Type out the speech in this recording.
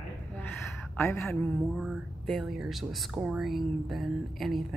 Yeah. I've had more failures with scoring than anything.